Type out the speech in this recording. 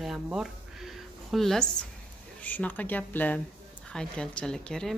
Ham bor. Xullas, shunaqa gaplar. Haykalchalar kerak.